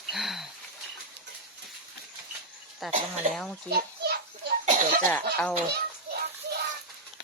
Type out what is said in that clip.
ตัดลงมาแล้วเมื่อกี้ เดี๋ยวจะเอา